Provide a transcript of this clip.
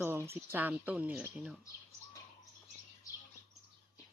12 13 ต้นนี่แหละพี่น้อง